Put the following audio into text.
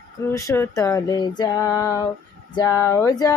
ক্রুশতলে যাও, যাও।